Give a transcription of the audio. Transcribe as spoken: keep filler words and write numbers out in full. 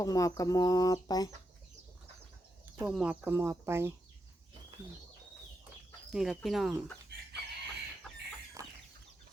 วกหมอบกับหมอบไป พวกหมอบกับหมอบไป นี่แหละพี่น้อง